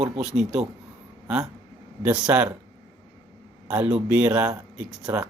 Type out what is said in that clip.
Purpose nito? Ha? Dasar Aloe Vera Extract.